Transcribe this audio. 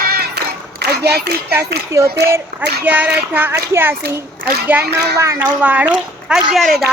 11 સિત્તા 77, 11 અઠ્ઠા 88, 11 નવ્વા 99, 11.